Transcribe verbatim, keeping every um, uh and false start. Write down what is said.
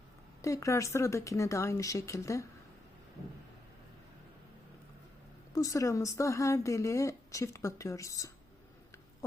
Tekrar sıradakine de aynı şekilde. Bu sıramızda her deliğe çift batıyoruz.